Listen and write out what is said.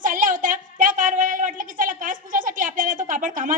चालल्या होत्या. त्या कारवाल्याला वाटलं की चला, कास पुसासाठी आपल्याला तो कापड कामात.